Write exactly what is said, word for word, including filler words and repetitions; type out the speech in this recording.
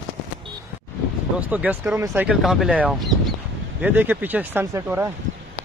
दोस्तों गेस करो मैं साइकिल कहाँ पे ले आया हूँ। ये देखिए पीछे सनसेट हो रहा है।